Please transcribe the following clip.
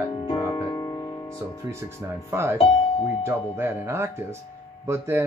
You drop it. So 3, 6, 9, 5, we double that in octaves, but then